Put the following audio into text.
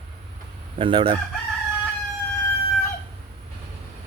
കണ്ടവിടെ.